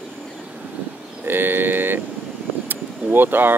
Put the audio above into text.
What are